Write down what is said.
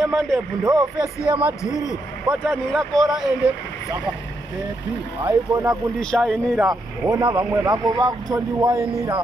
Mandebvu ndo face yemadhiri kwatanhira kora ende saka baby haikona kundishainira, ona vamwe vako vakutondiwainira.